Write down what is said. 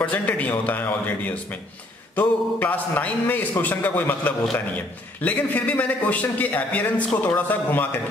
Presented ही होता है all radios में। तो क्लास 9 में इस क्वेश्चन का कोई मतलब होता नहीं है, लेकिन फिर भी मैंने क्वेश्चन के अपीयरेंस को थोड़ा सा घुमा करके।